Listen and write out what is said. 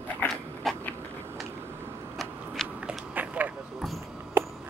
Fuck, that's